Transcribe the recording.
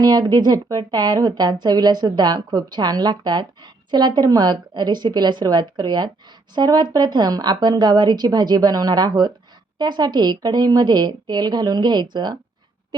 आणि अगदी झटपट तयार होतात, चवीलासुद्धा खूप छान लागतात. चला तर मग रेसिपीला सुरुवात करूयात. सर्वात प्रथम आपण गवारीची भाजी बनवणार आहोत. त्यासाठी कढईमध्ये तेल घालून घ्यायचं.